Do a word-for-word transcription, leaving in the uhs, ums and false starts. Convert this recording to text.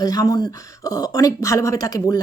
যেমন অনেক ভালোভাবে তাকে বললাম।